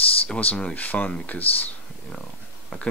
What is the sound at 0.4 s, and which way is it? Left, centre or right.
Speech, left.